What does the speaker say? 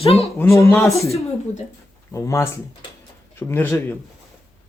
Воно в маслі. Костюми буде? Ну, в маслі. Щоб не ржавіло.